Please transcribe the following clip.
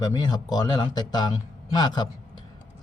แบบนี้ครับก่อนและหลังแตกต่างมากครับ